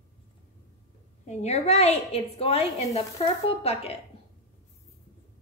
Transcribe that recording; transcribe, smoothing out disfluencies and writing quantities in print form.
And you're right, it's going in the purple bucket.